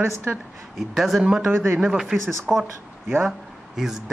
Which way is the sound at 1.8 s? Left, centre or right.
Centre.